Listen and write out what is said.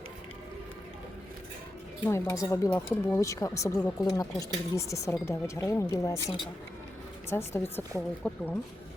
Ну і базова біла футболочка, особливо коли вона коштує 249 гривень, білесенька. Це 100% котон.